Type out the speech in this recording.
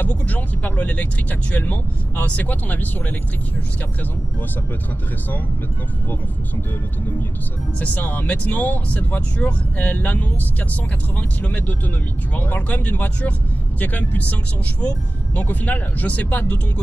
Beaucoup de gens qui parlent de l'électrique actuellement. C'est quoi ton avis sur l'électrique jusqu'à présent? Bon, ça peut être intéressant. Maintenant, faut voir en fonction de l'autonomie et tout ça. C'est ça, hein. Maintenant, cette voiture, elle annonce 480 km d'autonomie. Tu vois, on parle quand même d'une voiture qui a quand même plus de 500 chevaux. Donc au final, je sais pas de ton côté.